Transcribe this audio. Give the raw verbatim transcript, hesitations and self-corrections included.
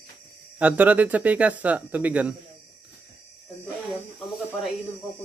Adto ra dito sa pikas sa tubigan. Tando ayam, amo kay para inom ko.